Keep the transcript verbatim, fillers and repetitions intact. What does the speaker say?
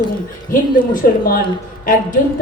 হিন্দু মুসলমান একজন।